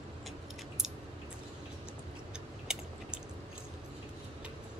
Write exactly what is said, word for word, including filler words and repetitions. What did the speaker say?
(no speech)